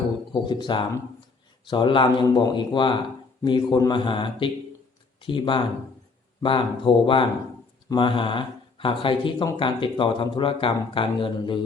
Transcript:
2563 ศรรามยังบอกอีกว่ามีคนมาหาติ๊กที่บ้าน บ้างโทรบ้างมาหาหากใครที่ต้องการติดต่อทำธุรกรรมการเงินหรือ